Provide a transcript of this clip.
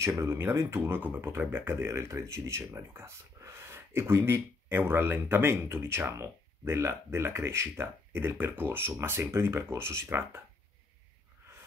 Dicembre 2021 e come potrebbe accadere il 13 dicembre a Newcastle. E quindi è un rallentamento, diciamo, della crescita e del percorso, ma sempre di percorso si tratta.